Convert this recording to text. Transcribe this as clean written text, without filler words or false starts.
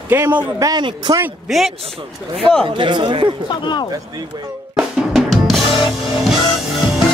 Game over, bang and crank, bitch. Fuck. Talking about.